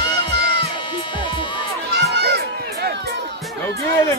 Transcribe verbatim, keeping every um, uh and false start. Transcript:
Go get him.